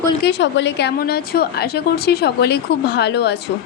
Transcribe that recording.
সকলে কেমন আছো? আশা করছি সকলে খুব ভালো আছো।